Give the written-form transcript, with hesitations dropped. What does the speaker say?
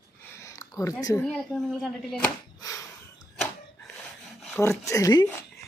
കുറച്ച് തുണി അലക്കുന്നത് നിങ്ങൾ കണ്ടിട്ടില്ലല്ലോ. കുറച്ചടി.